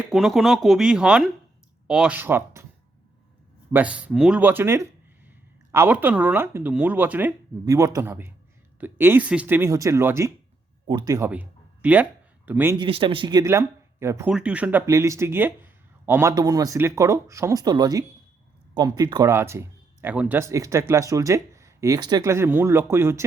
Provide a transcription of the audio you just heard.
কোনো কোনো কবি হন অসৎ। ব্যাস, মূল বচনের আবর্তন হলো না, কিন্তু মূল বচনের বিবর্তন হবে। তো এই সিস্টেমই হচ্ছে লজিক করতে হবে। ক্লিয়ার? তো মেইন জিনিসটা আমি শিখিয়ে দিলাম। এবার ফুল টিউশনটা প্লে লিস্টে গিয়ে অমাধ্যম অনুমান সিলেক্ট করো, সমস্ত লজিক কমপ্লিট করা আছে। এখন just extra class চলছে। এই এক্সট্রা ক্লাসের মূল লক্ষ্যই হচ্ছে।